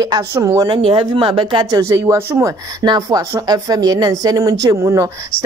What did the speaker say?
Asom wɔ no ne Heavy Man bɛka kyerɛw sɛ yiwa som na afo aso ɛfam yɛ na nsa no mu nkyɛmu no.